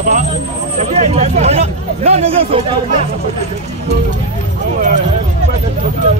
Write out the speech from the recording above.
Nan ne zai sauka.